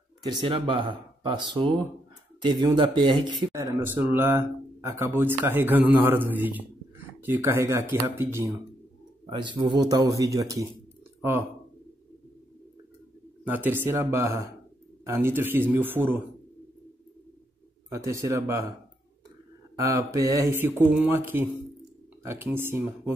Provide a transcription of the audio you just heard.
Terceira barra, passou. Teve um da PR que ficou. Era, meu celular acabou descarregando na hora do vídeo. Tive que carregar aqui rapidinho. Mas vou voltar o vídeo aqui. Ó. Na terceira barra, a Nitro X1000 furou. Na terceira barra. A PR ficou um aqui. Aqui em cima. Vou